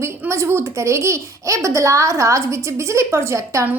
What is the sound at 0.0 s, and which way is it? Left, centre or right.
A child's voice, right.